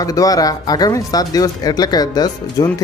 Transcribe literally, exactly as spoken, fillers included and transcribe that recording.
દ્વારા આગામી સાત દિવસ એટલે કે દસ જૂનથી.